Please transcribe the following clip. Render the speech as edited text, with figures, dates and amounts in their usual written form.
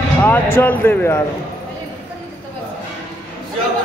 आज चल देव यार।